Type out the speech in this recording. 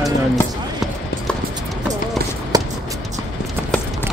아니.